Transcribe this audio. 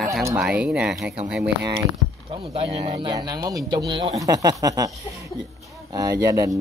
Tháng 7 nè, 2022. Có miền Tây nhưng mà hôm nay mình ăn món miền Trung nha các bạn. Gia đình.